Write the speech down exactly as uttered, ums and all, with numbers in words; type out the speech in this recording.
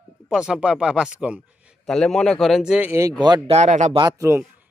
পাঁচ- পা- পা- পাঁচ কম। তাহলে মনে করেন যে এই ঘরটার একটা বাথরুম।